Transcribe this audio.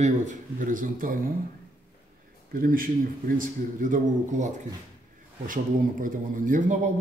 Привод горизонтального перемещения, в принципе, рядовой укладки по шаблону, поэтому оно не в навал.